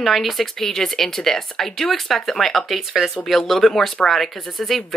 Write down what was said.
96 pages into this. I do expect that my updates for this will be a little bit more sporadic because this is a